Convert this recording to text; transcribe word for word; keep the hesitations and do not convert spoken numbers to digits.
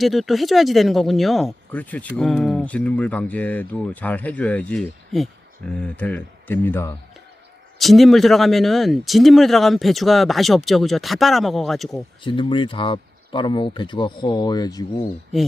또 해줘야지 되는 거군요. 그렇죠. 지금 어. 진딧물 방제도 잘 해줘야지 예. 에, 될, 됩니다. 진딧물 들어가면은 진딧물 들어가면 배추가 맛이 없죠, 그죠? 다 빨아먹어가지고. 진딧물이 다 빨아먹고 배추가 허해지고 예.